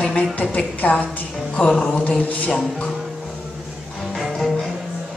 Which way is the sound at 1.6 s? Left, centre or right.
Centre.